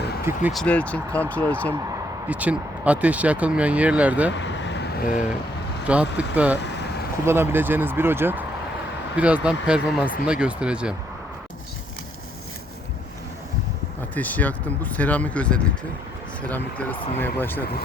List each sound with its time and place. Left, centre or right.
0.3 s speech: centre
1.7 s speech: centre
4.3 s vehicle: left
5.8 s speech: centre
14.2 s speech: centre